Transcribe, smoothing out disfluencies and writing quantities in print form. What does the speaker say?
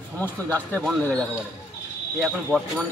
সমস্ত রাস্তায় বন্ধ হয়ে গেছে একেবারে। এই এখন বর্তমান।